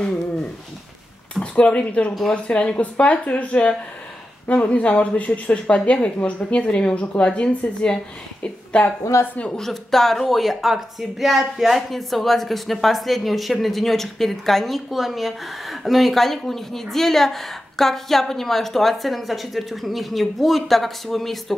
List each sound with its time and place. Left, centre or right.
1.3 s a woman's voice: centre
8.7 s a woman's voice: left
9.1 s speech: left
9.6 s speech: centre